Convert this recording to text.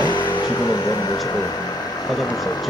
지금은 넌 모습을 찾아볼 수 없지.